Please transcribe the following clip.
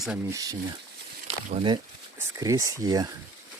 Заміщення. Вони скрізь є.